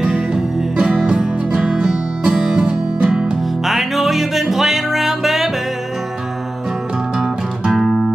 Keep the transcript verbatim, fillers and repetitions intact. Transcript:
I know you've been playing around, baby.